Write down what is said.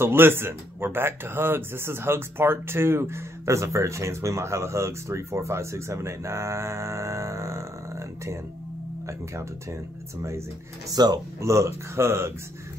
So listen, we're back to Hugz. This is Hugz part 2. There's a fair chance we might have a Hugz 3, 4, 5, 6, 7, 8, 9, 10. I can count to 10. It's amazing. So, look, Hugz.